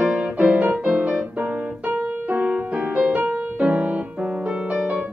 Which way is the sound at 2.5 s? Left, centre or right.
Centre.